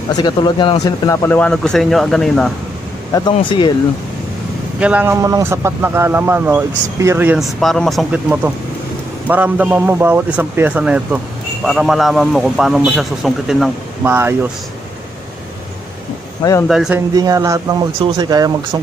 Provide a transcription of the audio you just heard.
Kasi katulad nga ng pinapaliwanag ko sa inyo kanina, etong CL, kailangan mo ng sapat na kaalaman o experience para masungkit mo to. Maramdaman mo bawat isang pyesa na ito para malaman mo kung paano mo siya susungkitin ng maayos. Ngayon, dahil sa hindi nga lahat ng magsusi kaya magsungkit.